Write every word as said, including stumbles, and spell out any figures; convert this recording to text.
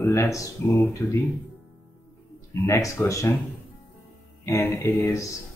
Let's move to the next question, and it is.